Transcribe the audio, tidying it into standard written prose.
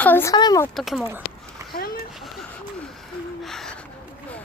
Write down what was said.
사람을 어떻게 먹어? 사람을 어떻게?